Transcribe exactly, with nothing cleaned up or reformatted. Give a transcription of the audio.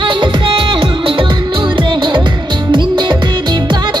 से हम दोनों रहे, मैंने तेरी बात।